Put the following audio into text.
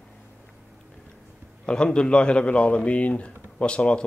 الحمد لله رب العالمین والصلاة.